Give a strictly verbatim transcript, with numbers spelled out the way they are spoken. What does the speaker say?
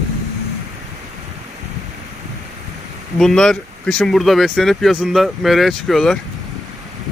Bunlar kışın burada beslenip yazında meraya çıkıyorlar.